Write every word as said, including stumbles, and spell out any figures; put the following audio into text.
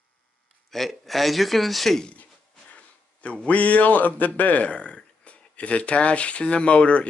As you can see, the wheel of the bird is attached to the motor.